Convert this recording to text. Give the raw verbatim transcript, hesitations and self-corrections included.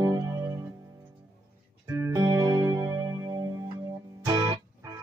(no speech)